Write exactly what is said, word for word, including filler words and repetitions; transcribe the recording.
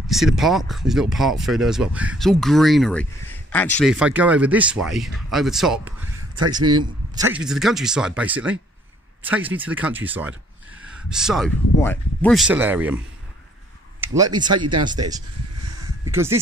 You see the park? There's a little park through there as well. It's all greenery. Actually, if I go over this way, over top, takes me takes me to the countryside, basically. Takes me to the countryside. So, right, roof solarium. Let me take you downstairs, because this